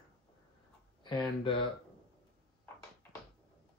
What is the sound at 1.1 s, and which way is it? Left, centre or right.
Speech, centre.